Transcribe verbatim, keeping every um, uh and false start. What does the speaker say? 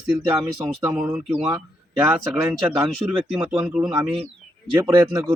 असतील त्या आम्ही संस्था म्हणून किंवा या सगळ्यांच्या दानशूर व्यक्तिमत्वांकडून आम्ही जे प्रयत्न करू.